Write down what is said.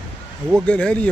هو قالها لي.